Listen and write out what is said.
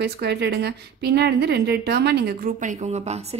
Square எடுங்க. பின்னாடி இருந்து ரெண்டு டேர்மாக நீங்கள் குரூப் பண்ணிக்கோங்கப்பா. சரி.